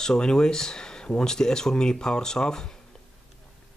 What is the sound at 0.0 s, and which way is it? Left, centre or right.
Speech, centre.